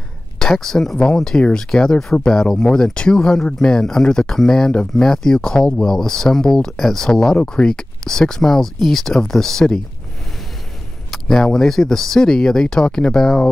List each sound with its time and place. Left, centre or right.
0.4 s speech: centre
11.1 s speech: centre